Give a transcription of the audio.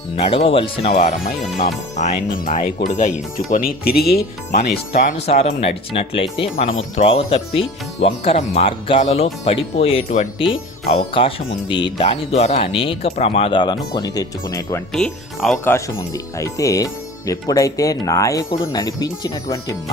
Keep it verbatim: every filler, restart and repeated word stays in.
నడవవలసిన వారమై ఉన్నాము. ఆయన్ను నాయకుడిగా ఎంచుకొని తిరిగి మన ఇష్టానుసారం నడిచినట్లయితే మనము త్రోవ తప్పి వంకర మార్గాలలో పడిపోయేటువంటి అవకాశం ఉంది. దాని ద్వారా అనేక ప్రమాదాలను కొని తెచ్చుకునేటువంటి అవకాశం ఉంది. అయితే ఎప్పుడైతే నాయకుడు నడిపించినటువంటి